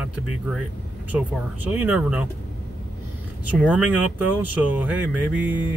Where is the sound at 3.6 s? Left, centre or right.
Centre.